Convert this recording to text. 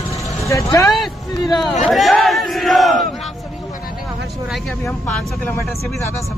जय श्री राम, जय श्री राम। और आप सभी को बताते हुए हर्ष हो रहा है कि अभी हम 500 किलोमीटर से भी ज्यादा।